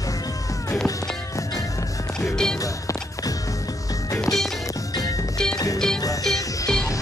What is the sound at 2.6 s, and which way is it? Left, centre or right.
Music, left.